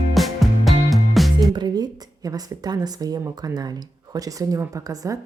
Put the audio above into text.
Всім привіт! Я вас вітаю на своєму каналі. Хочу сьогодні вам показати,